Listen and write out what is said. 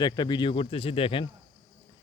একটা ভিডিও করতেছি, দেখেন।